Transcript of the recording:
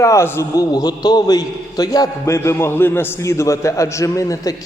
Разу був готовий, то як ми би могли наслідувати, адже ми не такі.